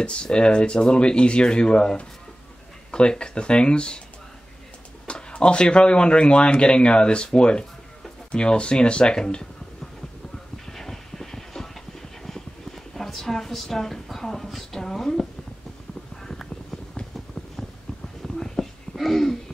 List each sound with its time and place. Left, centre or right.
0.0 s speech: left
5.0 s speech: left
10.7 s train: centre
12.2 s clip-clop: centre
12.9 s speech: centre
18.2 s a sound: centre